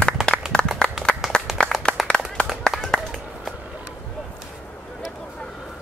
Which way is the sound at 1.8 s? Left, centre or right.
Centre.